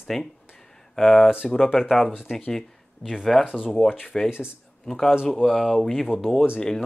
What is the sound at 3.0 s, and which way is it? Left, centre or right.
Speech, left.